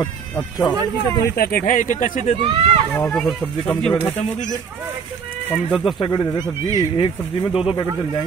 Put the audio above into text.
अच्छा। सब्जी का दो ही पैकेट है, एक एक कैसे दे दूँ? हाँ तो फिर सब्जी कम कर दे। खत्म होगी फिर। हम 10-10 पैकेट दे दे सब्जी, एक सब्जी में 2-2 पैकेट चल जाएंगे।